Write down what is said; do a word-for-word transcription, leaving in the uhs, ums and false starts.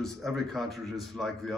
Every cartridge is like the